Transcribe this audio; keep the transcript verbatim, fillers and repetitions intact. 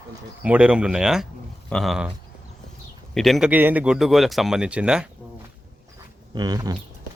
మూడే రూమ్లు ఉన్నాయా? ఆహా. ఇటు వెనకకి ఏంది, గొడ్డు గోజకు సంబంధించిందా? మ్మ్.